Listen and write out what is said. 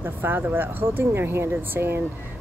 The father, without holding their hand and saying,